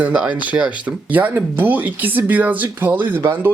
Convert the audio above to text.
De aynı şeyi açtım. Yani bu ikisi birazcık pahalıydı. Ben de o